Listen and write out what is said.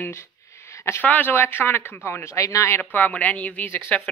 And as far as electronic components, I've not had a problem with any of these except for